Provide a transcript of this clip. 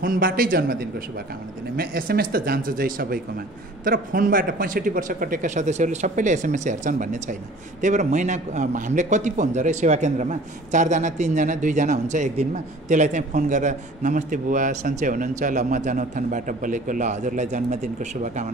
फोनबाटै जन्मदिनको शुभकामना दिने। SMS त जान्छ जै सबैकोमा, तर फोनबाट 65 वर्ष कटेका सदस्यहरूले सबैले SMS हेर्छन् भन्ने छैन। त्यही भएर महिना हामीले कति पो हुन्छ र सेवा केन्द्रमा 4 जना 3 जना 2 जना हुन्छ एक दिनमा, त्यसलाई चाहिँ फोन गरेर नमस्ते बुवा, सन्चै हुनुहुन्छ, ल म जनोत्थानबाट बोलेको, ल हजुरलाई जन्मदिनको शुभकामना।